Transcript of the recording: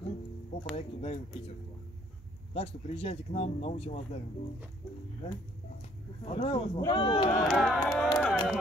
Клуб по проекту «Дайвинг Питер». Так что приезжайте к нам, научим вас дайвингу. Да? Понравилось вам?